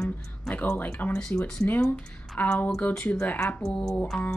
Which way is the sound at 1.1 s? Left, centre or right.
Centre.